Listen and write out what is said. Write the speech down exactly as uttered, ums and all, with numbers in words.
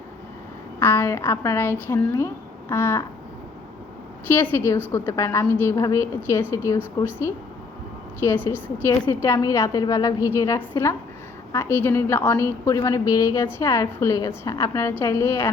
আর আপনারা এখানে chia seed use করতে পারেন। আমি যেভাবে chia seed use করছি, chia seeds chia সিডটা আমি রাতের বেলা ভিজিয়ে রাখছিলাম, আর এই জন্য এগুলো অনেক পরিমাণে বেড়ে গেছে আর ফুলে গেছে। আপনারা চাইলে।